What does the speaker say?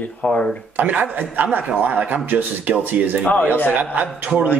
Hard. I mean, I'm not gonna lie. Like, I'm just as guilty as anybody else. Like, I've totally